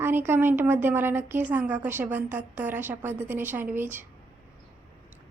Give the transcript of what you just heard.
आणि कमेंटमध्ये मला नक्की सांगा कसे बनतात तर अशा पद्धतीने सँडविच.